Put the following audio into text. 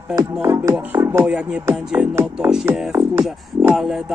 Pewno było, bo jak nie będzie, no to się wkurzę, ale.